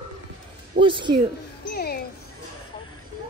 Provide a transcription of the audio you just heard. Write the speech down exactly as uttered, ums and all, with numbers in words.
What's cute? This.